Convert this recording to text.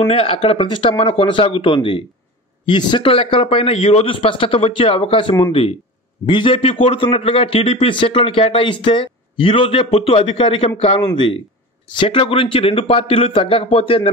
అక్కడ ప్రతిష్టంభన కొనసాగుతోంది. ఈ సీట్ల లెక్కలపైన ఈ రోజు స్పష్టత వచ్చే అవకాశం ఉంది. బీజేపీ కోరుతున్నట్లుగా టీడీపీ సీట్లను కేటాయిస్తే ఈ రోజే పొత్తు అధికారికం కానుంది. సీట్ల గురించి రెండు పార్టీలు తగ్గకపోతే.